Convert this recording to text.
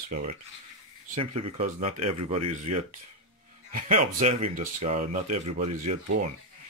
Discovered, simply because not everybody is yet observing the sky, not everybody is yet born.